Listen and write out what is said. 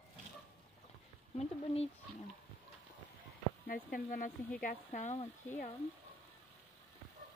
Muito bonitinha. Nós temos a nossa irrigação aqui, ó.